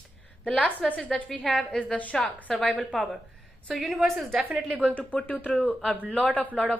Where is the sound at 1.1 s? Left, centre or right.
Centre.